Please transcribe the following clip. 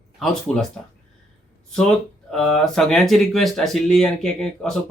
हावजफूल आसता. सो सगळ्यांची रिक्वेस्ट आशिल्ली आनी एक असो.